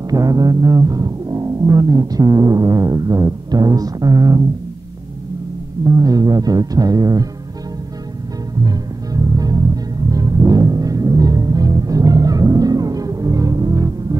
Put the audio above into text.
Got enough money to roll the dice on my rubber tire.